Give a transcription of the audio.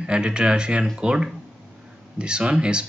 Added Russian code, this one.